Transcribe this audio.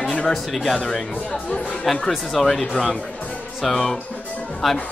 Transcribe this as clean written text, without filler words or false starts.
University gathering, and Chris is already drunk, so I'm.